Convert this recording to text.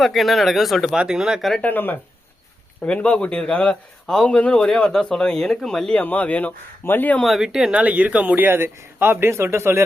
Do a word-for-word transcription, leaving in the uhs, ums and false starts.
பக்கம் என்ன நடக்குதுன்னு சொல்லிட்டு பார்த்தீங்கன்னா, கரெக்டாக நம்ம வெண்பா குட்டி இருக்காங்களா, அவங்க வந்து ஒரே வார்த்தை தான் சொல்கிறாங்க, எனக்கு மல்லி அம்மா வேணும், மல்லி அம்மா விட்டு என்னால் இருக்க முடியாது அப்படின்னு சொல்லிட்டு சொல்லி.